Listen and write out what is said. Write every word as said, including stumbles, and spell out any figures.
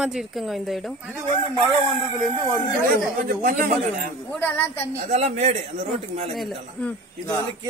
மாதிரி இருக்குங்க இந்த இடம். இது வந்து மழை வந்ததுல இருந்து வந்து கொஞ்சம் ஊத்து மாதிரி வந்தது. ஊடெல்லாம் தண்ணி. அதெல்லாம் மேடு, அந்த ரோட்டுக்கு மேல இருக்கிறதெல்லாம். இது வந்து.